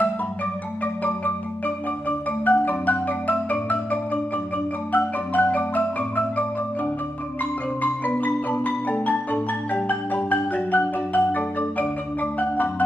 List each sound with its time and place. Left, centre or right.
2.0 s marimba: left
7.8 s marimba: left